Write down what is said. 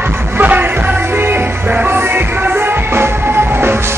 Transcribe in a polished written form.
Vai lembrar de mim pra conseguir fazer.